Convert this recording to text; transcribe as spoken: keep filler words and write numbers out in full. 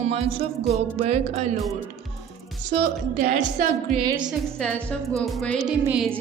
Performance of Gökberk a lot. So that's a great success of Gökberk Demirci.